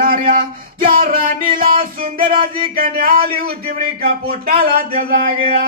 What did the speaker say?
त्या राणीला सुंदराची कन्या आली होती का पोटाला त्या जागे.